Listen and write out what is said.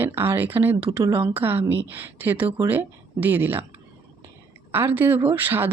আর এখানে দুটো লঙ্কা আমি থেতো করে দিয়ে দিলাম। আর দিয়ে দেবো স্বাদ।